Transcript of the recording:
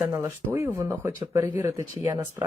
Налаштую, воно хоче перевірити, чи я насправді.